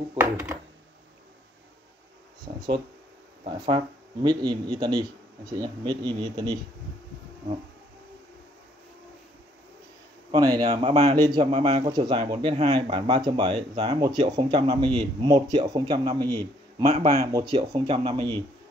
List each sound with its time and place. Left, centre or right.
0.2 s speech: centre
2.4 s speech: centre
10.3 s speech: centre
11.5 s speech: right